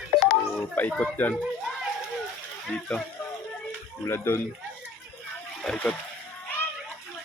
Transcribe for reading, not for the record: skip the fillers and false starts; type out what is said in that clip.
So paikot yan. Dito. Mula doon. Paikot.